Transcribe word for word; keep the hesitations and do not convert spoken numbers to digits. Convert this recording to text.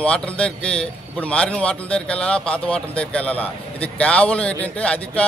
వాటర్ల దగ్గరికి ఇప్పుడు మారిన వాటర్ల దగ్గరికి వెళ్ళాలా, పాత వాటర్ల దగ్గరికి వెళ్ళాలా? ఇది కేవలం ఏంటంటే అధికార.